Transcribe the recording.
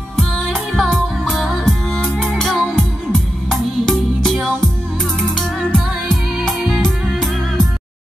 Với bao mơ ước đông đầy trong tay.